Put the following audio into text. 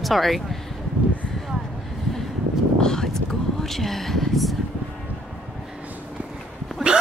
Sorry. Oh, it's gorgeous.